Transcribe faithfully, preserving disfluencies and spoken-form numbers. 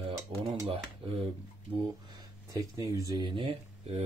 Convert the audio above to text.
Onunla e, bu tekne yüzeyini.